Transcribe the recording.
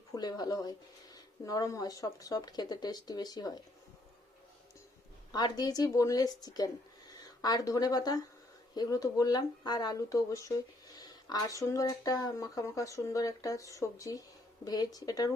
ফুলে ভালো হয়, নরম হয়, সফট সফট, খেতে টেস্টি বেশি হয়। আর দিয়েছি বোনলেস চিকেন আর ধনে পাতা, এগুলো তো বললাম, আর আলু তো অবশ্যই। আর সুন্দর একটা মাখা মাখা সুন্দর একটা সবজি ভেজ, এটা।